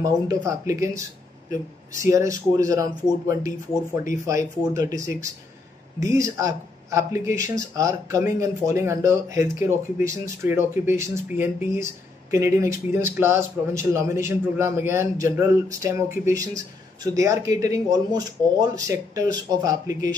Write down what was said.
Amount of applicants. The CRS score is around 420, 445, 436. These applications are coming and falling under healthcare occupations, trade occupations, PNPs, Canadian Experience Class, Provincial Nomination Program, again, general STEM occupations. So they are catering almost all sectors of application.